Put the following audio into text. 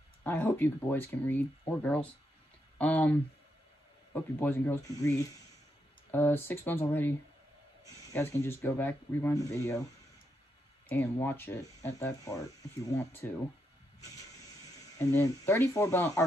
I hope you boys can read, or girls. Hope you boys and girls can read. 6 bones already. You guys can just go back, rewind the video, and watch it at that part if you want to. And then 34 bones.